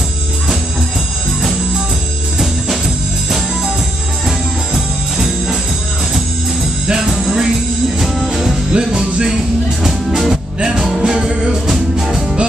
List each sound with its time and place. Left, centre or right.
3.3 s music: centre
4.7 s music: centre
6.9 s music: centre
8.7 s music: centre
9.8 s music: centre